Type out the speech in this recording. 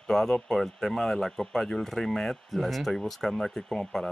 Por el tema de la Copa Jules Rimet, la estoy buscando aquí como para